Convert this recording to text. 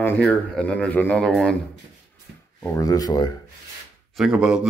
Here, and then there's another one over this way. Thing about